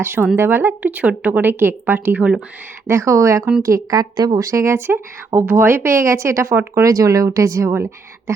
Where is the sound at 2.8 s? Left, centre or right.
Right.